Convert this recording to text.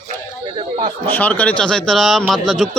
সরকারি চাচাইতারা মাতলা যুক্ত।